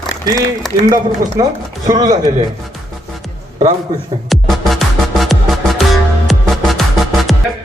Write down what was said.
ही इंदापूरपासून सुरू झालेली आहे. रामकृष्ण.